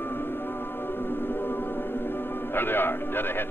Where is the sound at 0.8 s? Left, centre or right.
Left.